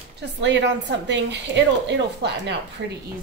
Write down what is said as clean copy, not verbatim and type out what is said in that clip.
Just lay it on something. It'll flatten out pretty easy.